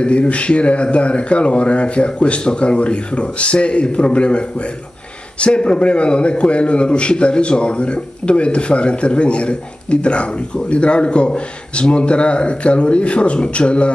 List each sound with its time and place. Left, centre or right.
0.0 s a man's voice: left